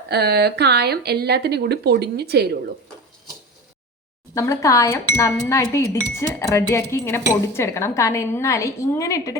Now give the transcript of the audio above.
കായം എല്ലാത്തിനും കൂടി പൊടിഞ്ഞ് ചേരുള്ളൂ. നമ്മൾ കായം നന്നായിട്ട് ഇടിച്ച് റെഡിയാക്കി ഇങ്ങനെ പൊടിച്ചെടുക്കണം. കാരണം എന്നാലേ ഇങ്ങനെ ഇട്ടിട്ട്